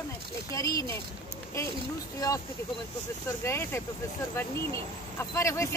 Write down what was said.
Le Chiarine e illustri ospiti come il professor Gaeta e il professor Vannini a fare questa